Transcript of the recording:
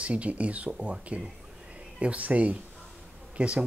Decide isso ou aquilo. Eu sei que esse é um